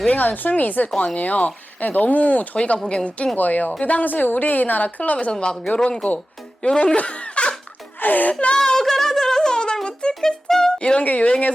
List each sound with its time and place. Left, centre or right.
0.2 s a woman's voice: left
0.9 s speech: centre
1.2 s speech: left
2.7 s speech: centre
3.3 s a woman's voice: left
5.3 s a man's voice: left
6.9 s laughter: left
8.0 s speech: left
8.3 s speech: left
8.5 s a sound: centre
9.8 s music: left
10.8 s music: left
11.0 s a woman's voice: left